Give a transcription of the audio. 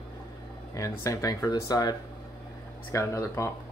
And the same thing for this side. It's got another pump.